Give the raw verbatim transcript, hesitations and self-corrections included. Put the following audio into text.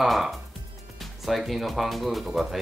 あ最近のパングーとか。